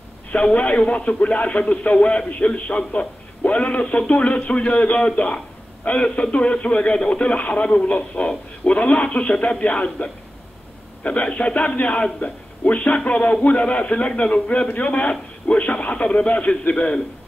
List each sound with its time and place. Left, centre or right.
0.3 s a man's voice: left